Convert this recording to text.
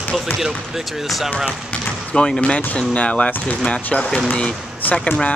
Hopefully get a victory this time around. Going to mention last year's matchup in the second round.